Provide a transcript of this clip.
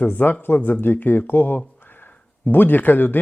Це заклад, завдяки якого будь-яка людина.